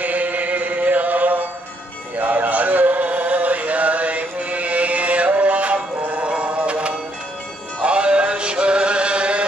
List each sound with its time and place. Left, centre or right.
0.0 s music: right
2.1 s music: right